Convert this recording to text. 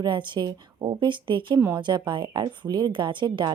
আছে, ও বেশ দেখে মজা পায়। আর ফুলের গাছের ডাল।